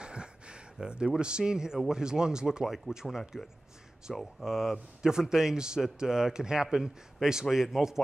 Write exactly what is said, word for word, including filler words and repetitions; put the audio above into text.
Uh, they would have seen what his lungs looked like, which were not good. So uh, different things that uh, can happen. Basically, it multiplies.